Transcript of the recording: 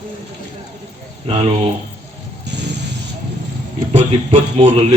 ನಾನು 2023ರಲ್ಲಿ.